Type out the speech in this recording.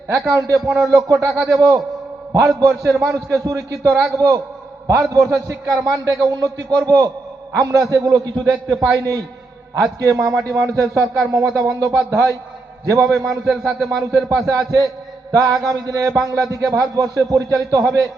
অ্যাকাউন্টে 15 লক্ষ টাকা দেব, ভারতবর্ষের মানুষকে সুরক্ষিত রাখবো, ভারতবর্ষের শিক্ষার মানটাকে উন্নতি করব। আমরা সেগুলো কিছু দেখতে পাইনি। আজকে মামাটি মানুষের সরকার মমতা বন্দ্যোপাধ্যায় যেভাবে মানুষের সাথে মানুষের পাশে আছে, তা আগামী দিনে বাংলা দিকে ভারতবর্ষে পরিচালিত হবে।